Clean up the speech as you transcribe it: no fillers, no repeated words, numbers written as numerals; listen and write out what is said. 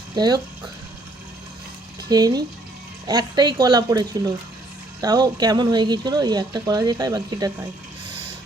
যাই হোক, খেয়ে নিই। একটাই কলা পড়েছিল, তাও কেমন হয়ে গিয়েছিলো। এই একটা কলা দিয়ে খাই, বাকিটা খাই।